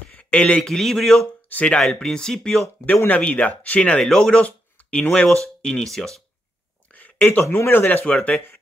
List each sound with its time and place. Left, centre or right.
0.1 s speech: centre
1.5 s speech: left
1.8 s speech: centre
3.1 s speech: left
4.0 s speech: centre
6.9 s a sound: left
7.5 s a man's voice: left
8.0 s speech: left